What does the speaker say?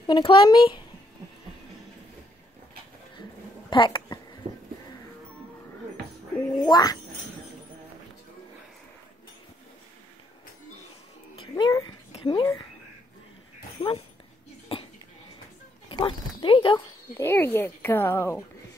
Wanna climb me? Peck. Wah! Come here. Come here. Come on. Come on. There you go. There you go.